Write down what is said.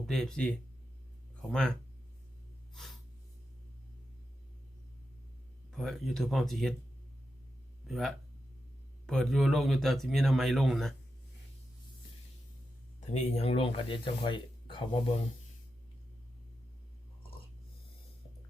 เด้ FC เข้ามา เพราะ YouTube เฮาสิเฮ็ดแบบว่า เปิดอยู่ลงอยู่แต่สิมีแนวใหม่ลงนะ ถ้ามีอีหยังลงก็เดี๋ยวจั่งค่อยเข้ามาเบิ่ง